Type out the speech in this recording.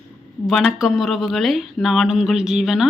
வணக்கம் உறவுகளே, நான் உங்கள் ஜீவனா.